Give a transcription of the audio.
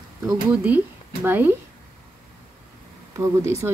தொகுதி பை பகுதி. ஸோ